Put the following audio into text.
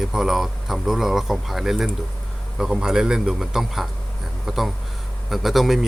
พอเราทำรู้เรา compile เล่นๆดู เรา compile เล่นๆดูมันต้องผ่านนะมันก็ต้องไม่มี